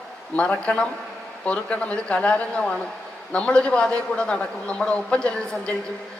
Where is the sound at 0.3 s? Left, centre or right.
Centre.